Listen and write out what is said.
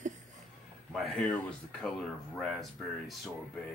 My hair was the color of raspberry sorbet.